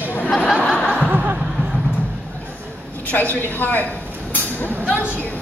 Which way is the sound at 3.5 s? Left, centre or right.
Left.